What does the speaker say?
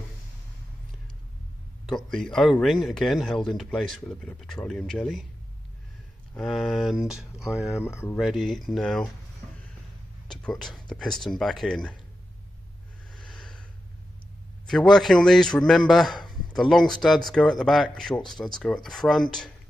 Got the O-ring again held into place with a bit of petroleum jelly, and I am ready now to put the piston back in. If you're working on these, remember the long studs go at the back, the short studs go at the front.